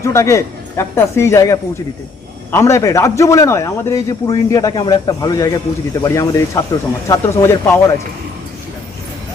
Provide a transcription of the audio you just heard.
রাজ্যটাকে একটা সেই জায়গায় পৌঁছে দিতে আমরা পারি। রাজ্য বলে নয়, আমাদের এই যে পুরো ইন্ডিয়াটাকে আমরা একটা ভালো জায়গায় পৌঁছে দিতে পারি। আমাদের এই ছাত্র সমাজের পাওয়ার আছে।